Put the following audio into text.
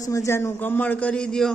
મજાનું કમળ કરી દ્યો.